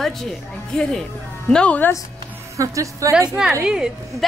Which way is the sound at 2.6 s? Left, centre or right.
Right.